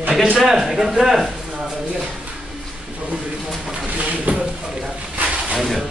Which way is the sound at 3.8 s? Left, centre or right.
Right.